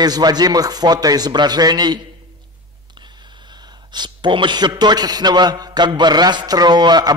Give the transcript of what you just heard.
Производимых фотоизображений с помощью точечного, как бы растрового.